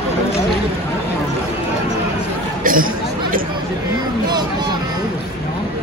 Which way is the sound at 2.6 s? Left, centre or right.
Right.